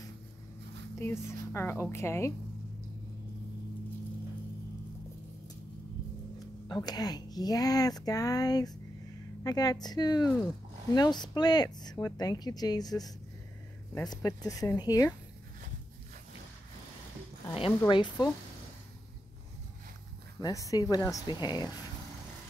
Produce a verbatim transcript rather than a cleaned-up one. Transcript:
These are okay. Okay, yes, guys. I got two. No splits. Well, thank you, Jesus. Let's put this in here. I am grateful. Let's see what else we have.